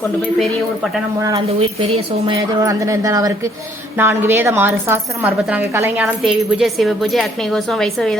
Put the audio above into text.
கொண்டு போய் பெரிய ஊர் பட்டணம் போனார். அந்த ஊரில் பெரிய சோமயாஜர் ஒரு அந்தணர் இருந்தார். அவருக்கு 4 வேதம், 6 சாஸ்திரம், 64 கலைஞானம், தேவி பூஜை, சிவ பூஜை, அக்னிகோசம், வைசவ.